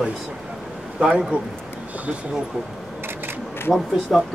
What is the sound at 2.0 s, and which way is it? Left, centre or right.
Speech, right.